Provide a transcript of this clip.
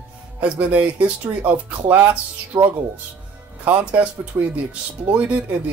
has been a history of class struggles, contests between the exploited and the